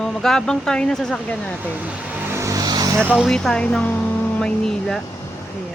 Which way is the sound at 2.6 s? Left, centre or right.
Right.